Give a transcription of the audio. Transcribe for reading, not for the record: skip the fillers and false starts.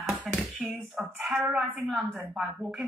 Has been accused of terrorising London by walking.